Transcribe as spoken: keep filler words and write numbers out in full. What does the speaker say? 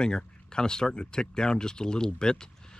Are kind of starting to tick down just a little bit.